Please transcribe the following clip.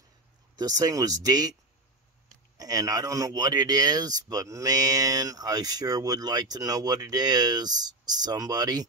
This thing was deep, and I don't know what it is, but man, I sure would like to know what it is. Somebody.